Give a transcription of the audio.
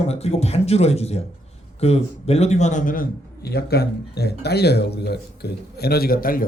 그리고 반주로 해주세요. 그 멜로디만 하면은 약간, 네, 딸려요. 우리가 그 에너지가 딸려.